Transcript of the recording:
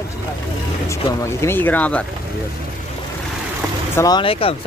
3 2021. Assalomu alaykum.